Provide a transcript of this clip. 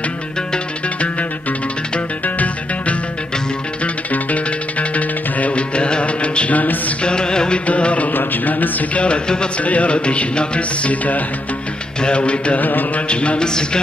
Awi-d rrǧma n sskeṛ, awi-d rrǧma n sskeṛ, tuɣ txir deg-neɣ tissit. Awi-d rrǧma n sskeṛ.